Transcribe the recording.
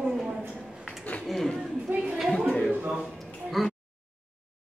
Wait, can I have one? No.